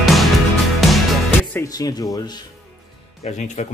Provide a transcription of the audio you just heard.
E a receitinha de hoje, que a gente vai